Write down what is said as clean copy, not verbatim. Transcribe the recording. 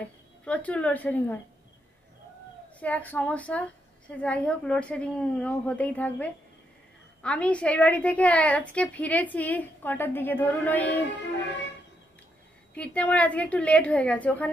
প্রচুর লোডশেডিং হয়, সে এক সমস্যা। সে যাই হোক, লোডশেডিং হতেই থাকবে। আমি সেই বাড়ি থেকে আজকে ফিরেছি কটার দিকে, ধরুন ওই ফিরতে আমার আজকে একটু লেট হয়ে গেছে। ওখানে।